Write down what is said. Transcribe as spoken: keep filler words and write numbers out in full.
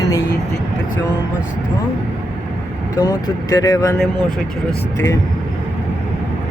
Не їздять по цьому мосту, тому тут дерева не можуть рости.